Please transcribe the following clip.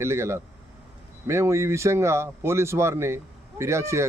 వెళ్ళగలరు. మేము ఈ విషయంగా పోలీసు వారిని ఫిర్యాదు.